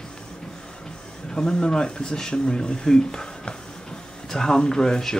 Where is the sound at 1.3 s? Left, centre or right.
Centre.